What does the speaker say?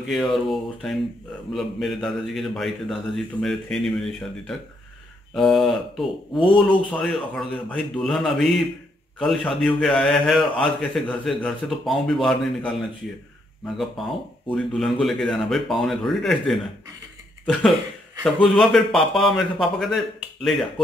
के, और वो उस टाइम मतलब मेरे दादाजी के जो भाई थे, दादाजी तो मेरे थे नहीं मेरी शादी तक, तो वो लोग सारे अकड़ गए, भाई दुल्हन अभी कल शादी होके आया है और आज कैसे घर से तो पाँव भी बाहर नहीं निकालना चाहिए। मैं कहा पाँव पूरी दुल्हन को लेके जाना भाई, पाँव ने थोड़ी टेस्ट देना है। तो सब कुछ हुआ। फिर पापा मेरे से, पापा कहते ले जा।